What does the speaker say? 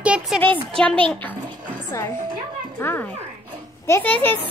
Get to this jumping. Sorry. Hi. This is his.